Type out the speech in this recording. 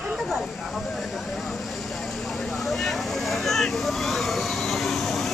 Tagal.